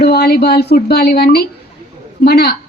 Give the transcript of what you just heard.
Volleyball, football ఇవన్నీ మన.